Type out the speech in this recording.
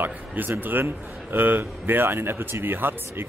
Wir sind drin. Wer einen Apple TV hat,